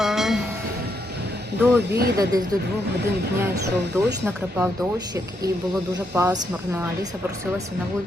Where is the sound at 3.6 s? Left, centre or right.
Centre.